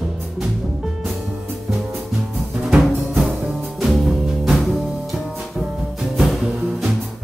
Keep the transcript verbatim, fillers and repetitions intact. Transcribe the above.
(no speech)